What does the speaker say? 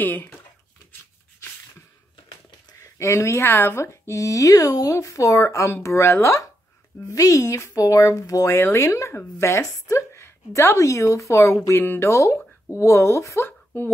And we have U for umbrella, V for violin, vest, W for window, wolf,